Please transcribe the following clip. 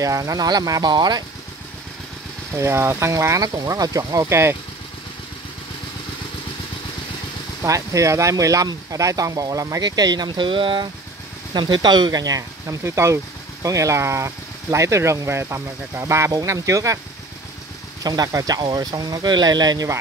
Nó nói là ma bó đấy. Thì thân lá nó cũng rất là chuẩn, ok. Đấy, thì ở đây 15, ở đây toàn bộ là mấy cái cây năm thứ tư cả nhà, năm thứ tư, có nghĩa là lấy từ rừng về tầm cỡ 3-4 năm trước á, xong đặt vào chậu xong nó cứ lên lên như vậy.